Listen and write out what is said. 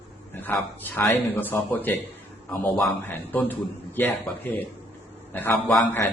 นะครับ ใช้ Microsoft Project เอามาวางแผนต้นทุนแยกประเภท นะครับ วางแผน